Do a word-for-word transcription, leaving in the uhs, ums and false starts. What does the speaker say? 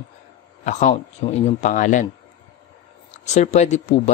account, yung inyong pangalan. Sir, pwede po ba